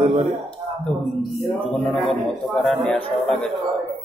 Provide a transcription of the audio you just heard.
তো যোগেন্দ্রনগর মধ্যপাড়া নেয়ার সরলা।